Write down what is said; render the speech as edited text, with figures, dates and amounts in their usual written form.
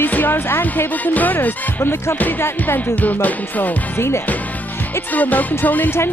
VCRs, and cable converters from the company that invented the remote control, Zenith. It's the remote control Nintendo.